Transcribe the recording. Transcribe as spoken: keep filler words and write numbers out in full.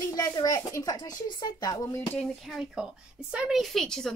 Leatherette. In fact, I should have said that when we were doing the carrycot. There's so many features on.